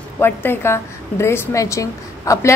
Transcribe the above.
वाटतंय का dress matching आपल्या?